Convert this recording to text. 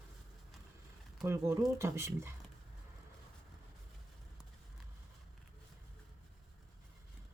골고루 잡으십니다.